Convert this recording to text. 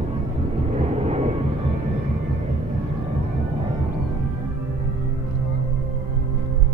(no speech)